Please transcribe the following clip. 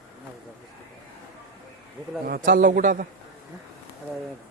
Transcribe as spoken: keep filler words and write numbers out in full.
भूक लागली. चालला कुठं आता? आता.